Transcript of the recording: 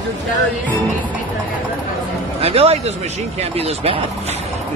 I feel like this machine can't be this bad.